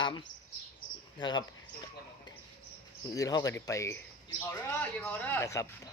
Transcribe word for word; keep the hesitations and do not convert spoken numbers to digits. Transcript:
าม นะครับ มื้ออื่นเขาก็จะไป กินข้าวเด้อกินข้าวเด้อ นะครับ